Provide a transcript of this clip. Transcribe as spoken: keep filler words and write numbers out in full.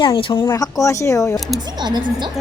취향이 정말 확고하시에요. 미친 거 아니야 진짜?